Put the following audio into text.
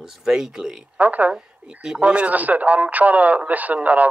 Vaguely. Okay. Well, I mean, as I said, I'm trying to listen, and